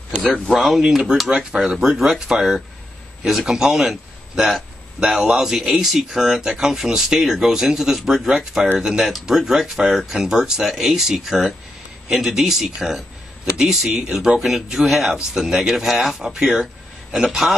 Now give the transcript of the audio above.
Because they're grounding the bridge rectifier. The bridge rectifier is a component that allows the AC current that comes from the stator goes into this bridge rectifier. Then that bridge rectifier converts that AC current into DC current. The DC is broken into two halves, the negative half up here and the positive.